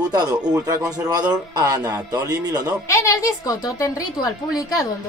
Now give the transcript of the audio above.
Diputado ultraconservador Anatoly Milonov. En el disco Totem Ritual, publicado en